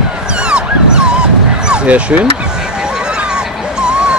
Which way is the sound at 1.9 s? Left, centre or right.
Right.